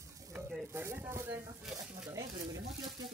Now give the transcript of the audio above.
ご協力ありがとうございます。足元ね、ぐるぐるも気をつけて。